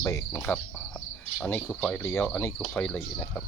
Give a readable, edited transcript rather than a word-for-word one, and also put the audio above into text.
เบรกนะครับ อันนี้คือไฟเลี้ยว อันนี้คือไฟหรี่นะครับ